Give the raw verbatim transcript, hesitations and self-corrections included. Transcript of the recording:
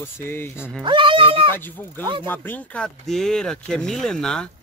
Vocês, uhum. é, de estar divulgando uma brincadeira que é milenar.